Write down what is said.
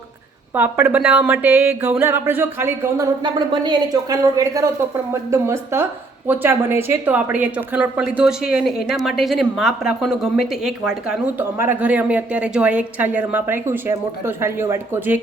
પાપડ બનાવવા માટે ઘઉંના પાપડ, જો ખાલી ઘઉંના લોટના પણ બને અને ચોખાનો લોટ એડ કરો તો પણ એકદમ મસ્ત પોચા બને છે. તો આપણે એ ચોખાનો લોટ પણ લીધો છે અને એના માટે છે ને માપ રાખવાનું ગમે તે એક વાટકાનું. તો અમારા ઘરે અમે અત્યારે જો આ એક છાલિયાનું માપ રાખ્યું છે, મોટો છાલિયો વાટકો જે.